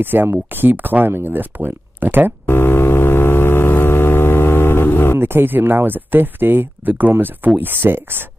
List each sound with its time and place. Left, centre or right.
0.0 s speech: right
2.4 s a sound: left
5.2 s speech: right